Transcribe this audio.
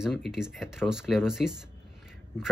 It is atherosclerosis.